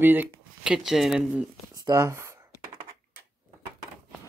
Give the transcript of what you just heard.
Be the kitchen and stuff.